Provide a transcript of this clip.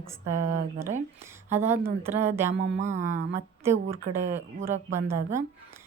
ಹಾಕಿಸ್ತಾ ಇದ್ದಾರೆ. ಅದಾದ ನಂತರ ದ್ಯಾಮಮ್ಮ ಮತ್ತೆ ಊರ ಕಡೆ ಊರಕ್ಕೆ ಬಂದಾಗ.